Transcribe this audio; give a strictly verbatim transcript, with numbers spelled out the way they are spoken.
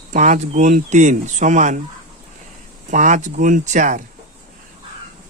পাঁচ গুণ তিন সমান পাঁচ গুণ চার।